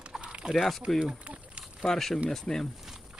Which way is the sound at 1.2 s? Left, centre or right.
Right.